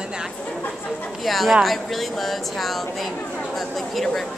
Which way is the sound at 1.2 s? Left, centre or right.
Centre.